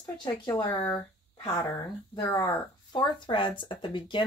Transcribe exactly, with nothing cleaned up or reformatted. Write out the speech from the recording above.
Particular pattern, there are four threads at the beginning.